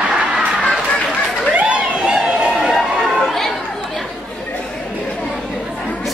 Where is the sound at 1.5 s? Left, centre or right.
Right.